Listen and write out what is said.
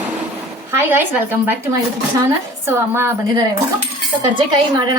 Hi guys, welcome back to my YouTube channel. So ಅಮ್ಮ ಬಂದಿದ್ದಾರೆ ಇವತ್ತು. ಸೊ ಕರ್ಜೆಕಾಯಿ ಮಾಡೋಣ.